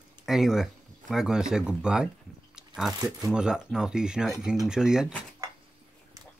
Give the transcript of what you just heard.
Anyway, we're going to say goodbye. That's it from us at North East United Kingdom Chileheads.